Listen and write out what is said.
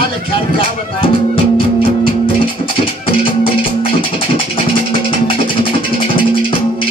लिखा, क्या बता।